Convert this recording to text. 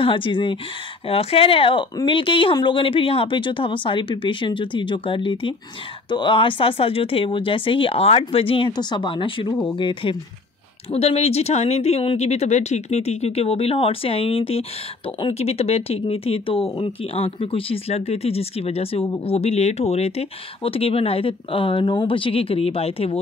चीज़ें। खैर मिल के ही हम लोगों ने फिर यहाँ पे जो था वो सारी प्रिपरेशन जो थी जो कर ली थी। तो आज साथ साथ जो थे वो जैसे ही 8 बजे हैं तो सब आना शुरू हो गए थे। उधर मेरी जिठानी थी, उनकी भी तबीयत ठीक नहीं थी क्योंकि वो भी लाहौर से आई हुई थी, तो उनकी भी तबीयत ठीक नहीं थी, तो उनकी आंख में कोई चीज़ लग गई थी जिसकी वजह से वो भी लेट हो रहे थे। वो तकरीबन आए थे 9 बजे के करीब आए थे वो।